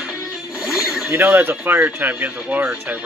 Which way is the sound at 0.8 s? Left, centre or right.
Centre.